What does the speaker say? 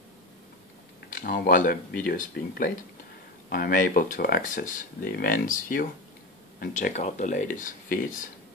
Now, while the video is being played, I'm able to access the events view and check out the latest feeds.